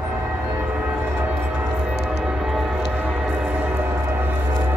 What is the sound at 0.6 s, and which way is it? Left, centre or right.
Train, right.